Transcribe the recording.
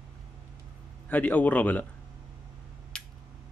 هذه أول ربلة.